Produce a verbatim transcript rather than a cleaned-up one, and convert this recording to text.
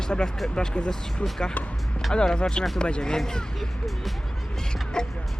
Ta blaszka, blaszka jest dosyć krótka. Ale dobra, zobaczymy, jak to będzie, więc.